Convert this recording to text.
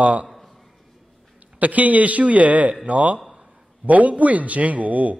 သခင်ယေရှုရဲ့နော်ဘုန်းပွင့်ခြင်းကို။